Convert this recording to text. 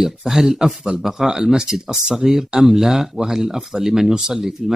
فهل الأفضل بقاء المسجد الصغير أم لا؟ وهل الأفضل لمن يصلي في